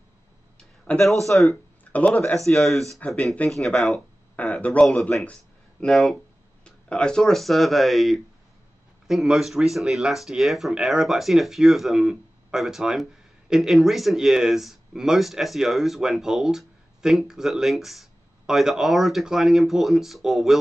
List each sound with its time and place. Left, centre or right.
0.9 s speech: centre
1.9 s speech: centre
2.3 s speech: centre
4.4 s speech: centre
5.2 s a sound: centre
5.9 s speech: centre
6.6 s speech: centre